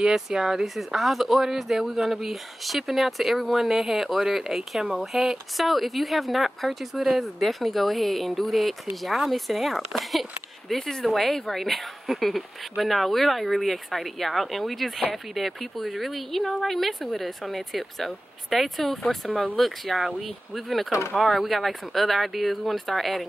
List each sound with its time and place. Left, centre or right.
0.0 s speech: centre